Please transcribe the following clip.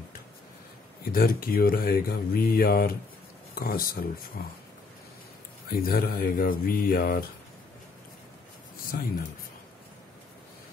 इधर की ओर आएगा VR cos alpha, इधर आएगा VR sine alpha.